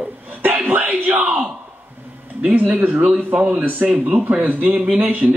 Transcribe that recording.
They played y'all! These niggas really following the same blueprint as DNB Nation.